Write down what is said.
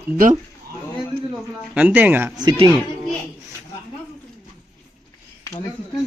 ఇద్దో. అంతే ఇంకా సిట్టింగ్.